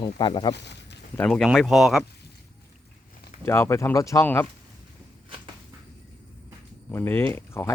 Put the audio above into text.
คงตัดแล้วครับอาจารย์บอกยังไม่พอครับ จะเอาไปทำรถช่องครับ วันนี้เขาให้